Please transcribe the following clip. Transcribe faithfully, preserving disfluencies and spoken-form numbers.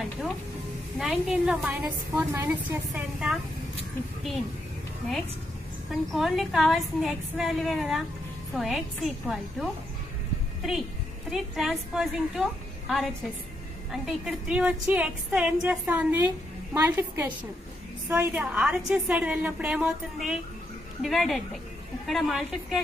To నైన్టీన్లో minus four minus చేస్తే ఎంత? ఫిఫ్టీన్. నెక్స్ట్ మనకు ఓన్లీ కావాల్సింది ఎక్స్ వాల్యూవే కదా. So x equal to three three transposing to R H S. అంటే ఇక్కడ త్రీ వచ్చి ఎక్స్తో ఏం చేస్తా ఉంది? మల్టిప్లికేషన్. సో ఇది ఆర్హెచ్ఎస్ సైడ్ వెళ్ళినప్పుడు ఏమవుతుంది? డివైడెడ్ బై ఇక్కడ మల్టిప్లికేషన్.